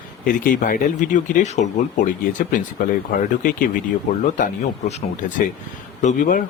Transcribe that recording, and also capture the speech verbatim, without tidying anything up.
এদিকে এই viral video ঘিরে শোরগোল পড়ে গিয়েছে। প্রিন্সিপালের ঘরে ঢুকে কে ভিডিও করলো তা নিয়েও প্রশ্ন উঠেছে। রবিবার।